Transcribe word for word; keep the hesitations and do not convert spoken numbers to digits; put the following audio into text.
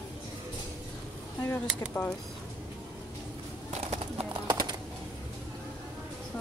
Maybe I'll just get both. Yeah. So